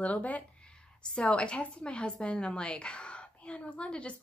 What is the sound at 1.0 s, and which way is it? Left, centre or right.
A woman's voice, centre.